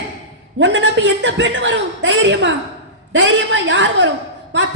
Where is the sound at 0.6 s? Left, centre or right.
Right.